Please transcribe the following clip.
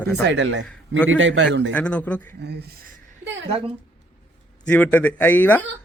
Piece ആയിട്ടല്ലേ, midi type ആയതുകൊണ്ട്. എന്നെ നോക്കണു. ഇതാക്കുന്നു. ജീവിട്ടത് അയ്യവ.